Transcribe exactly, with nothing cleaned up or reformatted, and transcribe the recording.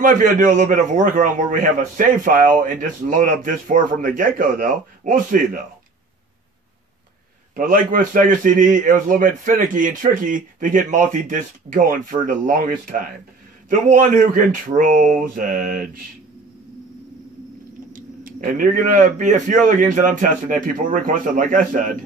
Might be able to do a little bit of a workaround where we have a save file and just load up disc four from the get-go, though. We'll see, though. But like with Sega C D, it was a little bit finicky and tricky to get multi-disc going for the longest time. The one who controls Edge. And you're gonna be a few other games that I'm testing that people requested, like I said.